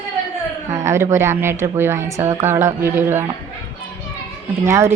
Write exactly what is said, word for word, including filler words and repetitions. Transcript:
അവർ പോയി രാമനാട്ടിൽ പോയി വാങ്ങിച്ചത്. അതൊക്കെ അവളെ വീഡിയോയിൽ വേണം. അപ്പം ഞാൻ ഒരു.